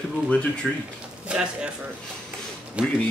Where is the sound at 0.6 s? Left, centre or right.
Centre.